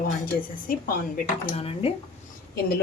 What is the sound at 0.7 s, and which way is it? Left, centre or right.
Speech, left.